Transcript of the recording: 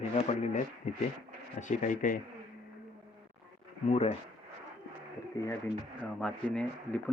भेगा पडलेल्या आहेत इथे, अशी काही काही मूर आहे, तर ते या मातीने लिपून.